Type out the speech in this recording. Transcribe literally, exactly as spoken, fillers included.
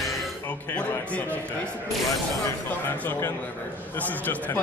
Okay, Ride substitute. Ride Soviet called time token. This is just ten.